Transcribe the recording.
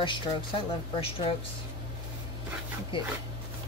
Brush strokes. I love brush strokes. Look at.